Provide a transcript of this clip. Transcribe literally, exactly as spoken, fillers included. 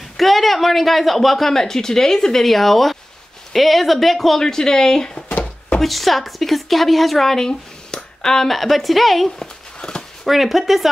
Good morning, guys. Welcome to today's video. It is a bit colder today, which sucks because Gabby has riding. Um, but today, we're gonna put this